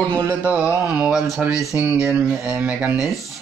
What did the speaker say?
মূলত mobile servicing এর mechanics.